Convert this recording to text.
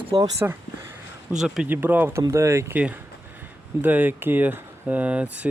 Склався, вже підібрав там деякі ці.